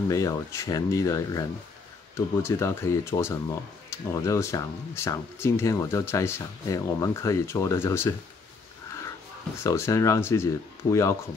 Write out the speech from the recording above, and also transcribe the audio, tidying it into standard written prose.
没有权利的人都不知道可以做什么。我就想想，今天我就在想，我们可以做的就是，首先让自己不要恐。